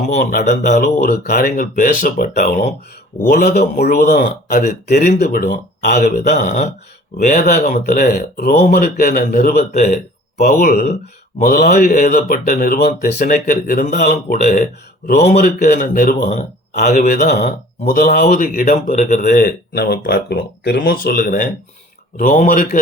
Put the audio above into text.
சம்பவம் நடந்தாலும் ஒரு காரியங்கள் பேசப்பட்டாலும் உலகம் முழுவதும் அது தெரிந்துவிடும். ஆகவேதான் வேதாகமத்தில் ரோமருக்கு நிருபத்தை பவுல் முதலாவது எழுதப்பட்ட நிருபம் தெசலோனிக்கேயர் இருந்தாலும் கூட ரோமருக்கு நிருபம் ஆகவேதான் முதலாவது இடம் பெறுகிறது நம்ம பார்க்கிறோம். திரும்ப சொல்லுகிறேன், ரோமருக்கு.